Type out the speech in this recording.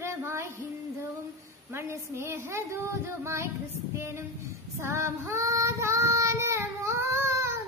മായി ഹിന്ദുവും മണ്ണ് സ്നേഹദൂതുമായി ക്രിസ്ത്യനും സമാധാനമോ.